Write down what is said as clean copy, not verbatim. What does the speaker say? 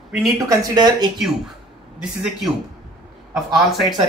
We need to consider a cube. This is a cube of all sides are